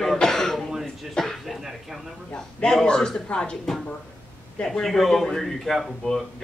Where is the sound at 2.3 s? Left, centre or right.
Centre.